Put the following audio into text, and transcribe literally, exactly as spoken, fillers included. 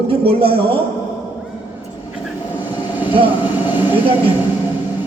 뭔지 몰라요. 자, 회장님.